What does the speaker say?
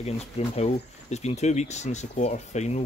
Against Broomhill. It's been 2 weeks since the quarter final.